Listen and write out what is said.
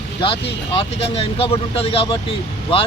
జాతి ఆర్థికంగా వెనుకబడి ఉంటుంది కాబట్టి వారి.